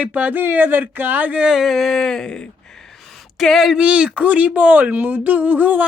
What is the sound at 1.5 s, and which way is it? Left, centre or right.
Speech, centre.